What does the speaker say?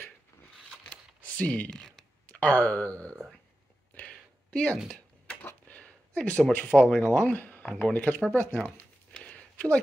C. R. The end. Thank you so much for following along. I'm going to catch my breath now. If you like